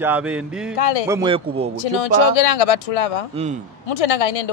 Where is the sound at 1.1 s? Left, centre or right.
Centre.